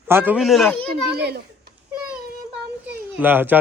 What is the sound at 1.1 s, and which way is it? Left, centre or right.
Speech, right.